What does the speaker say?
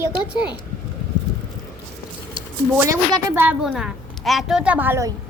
করছে। বলে বোঝাতে পারবো না, এতটা ভালোই।